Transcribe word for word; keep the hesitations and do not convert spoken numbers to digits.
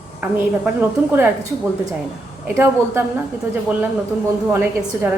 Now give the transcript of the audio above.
আমি এই ব্যাপারে নতুন করে আর কিছু বলতে চাই না। এটাও বলতাম না, কিন্তু যে বললাম নতুন বন্ধু অনেক এসছে যারা।